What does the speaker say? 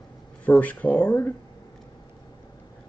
First card.